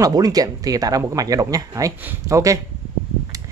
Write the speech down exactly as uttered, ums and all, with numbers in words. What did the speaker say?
Là bốn linh kiện thì tạo ra một cái mạch dao động nhé. Đấy, ok.